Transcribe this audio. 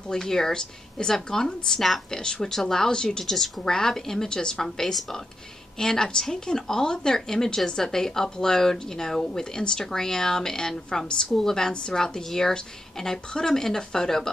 Couple of years is I've gone on Snapfish, which allows you to just grab images from Facebook. And I've taken all of their images that they upload, you know, with Instagram and from school events throughout the years, and I put them into photo.